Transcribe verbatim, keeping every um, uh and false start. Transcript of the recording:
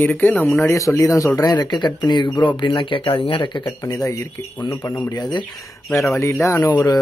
இருக்குது. நான் முன்னாடியே சொல்லி தான் சொல்கிறேன், ரெக்கை கட் பண்ணியிருக்கு ப்ரோ அப்படின்லாம் கேட்காதீங்க. ரெக்கை கட் பண்ணி தான் இருக்குது, ஒன்றும் பண்ண முடியாது, வேறு வழி இல்லை. ஆனால் ஒரு